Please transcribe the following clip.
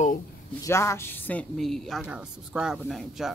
Josh sent me, I got a subscriber named Josh.